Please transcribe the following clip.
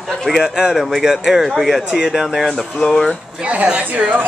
We got Adam, we got Eric, we got Tia down there on the floor. I have zero.